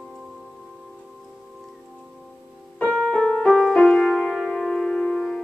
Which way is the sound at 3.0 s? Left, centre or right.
Centre.